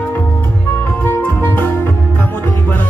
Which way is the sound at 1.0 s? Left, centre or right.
Left.